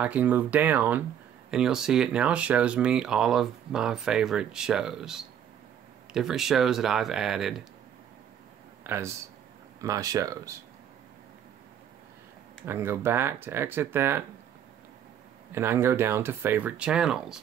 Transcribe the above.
I can move down and you'll see it now shows me all of my favorite shows. Different shows that I've added as my shows. I can go back to exit that, and I can go down to favorite channels.